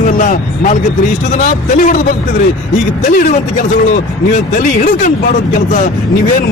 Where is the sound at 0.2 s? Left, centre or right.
Left.